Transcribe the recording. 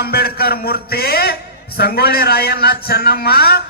Ambedkar Murthy, Sangolli Rayanna, Chennamma.